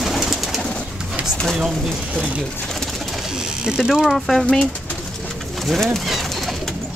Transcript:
Stay on this pretty good. Get the door off of me. Get in.